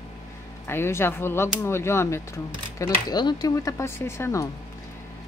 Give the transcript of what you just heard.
Aí eu já vou logo no olhômetro, que eu não tenho muita paciência não.